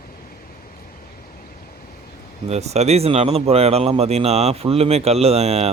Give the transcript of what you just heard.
இந்த சதீஷ் நடந்து போகிற இடம்லாம் பார்த்தீங்கன்னா ஃபுல்லுமே கல் தாங்க.